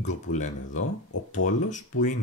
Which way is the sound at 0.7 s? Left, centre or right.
Left.